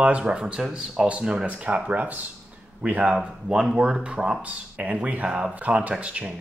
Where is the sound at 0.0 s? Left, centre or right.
Right.